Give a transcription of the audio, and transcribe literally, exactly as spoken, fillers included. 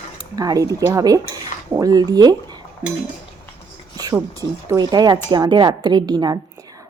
আর এদিকে হবে ওল দিয়ে সবজি। তো এটাই আজকে আমাদের রাত্রের ডিনার।